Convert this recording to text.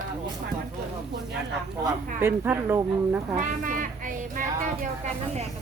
เป็นพัดลมนะคะ มาเจ้าเดียวกันนั่นแหละ